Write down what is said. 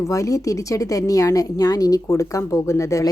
വലിയ തിരിച്ചടി തന്നെയാണ് ഞാൻ ഇനി കൊടുക്കാൻ പോകുന്നത്.